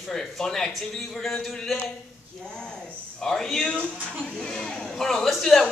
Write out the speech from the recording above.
For a fun activity we're gonna do today? Yes. Are you? Yeah. Hold on, let's do that.